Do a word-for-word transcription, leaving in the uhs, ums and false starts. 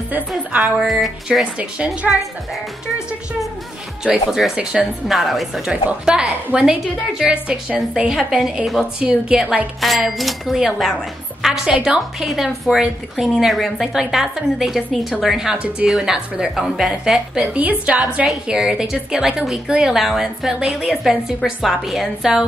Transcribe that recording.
This is our jurisdiction chart of their jurisdiction. Joyful jurisdictions, not always so joyful. But when they do their jurisdictions, they have been able to get like a weekly allowance. Actually, I don't pay them for cleaning their rooms. I feel like that's something that they just need to learn how to do, and that's for their own benefit. But these jobs right here, they just get like a weekly allowance, but lately it's been super sloppy. And so